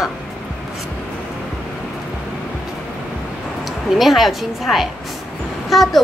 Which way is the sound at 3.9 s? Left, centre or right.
Centre.